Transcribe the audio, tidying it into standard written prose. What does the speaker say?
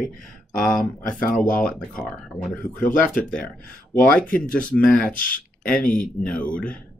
I found a wallet in the car. I wonder who could have left it there. Well, I can just match any node.